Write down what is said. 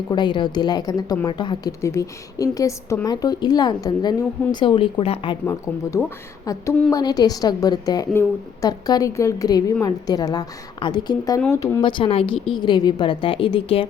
ಕೂಡ ಇರೋದಿಲ್ಲ, ಯಾಕಂದರೆ ಟೊಮ್ಯಾಟೊ ಹಾಕಿರ್ತೀವಿ. In case tomato ಇಲ್ಲ ಅಂತಂದರೆ ನೀವು ಹುಣಸೆ ಹುಳಿ ಕೂಡ ಆ್ಯಡ್ ಮಾಡ್ಕೊಬೋದು. ತುಂಬಾ ಟೇಸ್ಟಾಗಿ ಬರುತ್ತೆ. ನೀವು ತರಕಾರಿಗಳ ಗ್ರೇವಿ ಮಾಡ್ತೀರಲ್ಲ, ಅದಕ್ಕಿಂತನೂ ತುಂಬ ಚೆನ್ನಾಗಿ ಈ ಗ್ರೇವಿ ಬರುತ್ತೆ. ಇದಕ್ಕೆ.